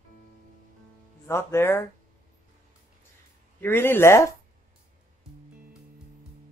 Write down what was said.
He's not there? He really left?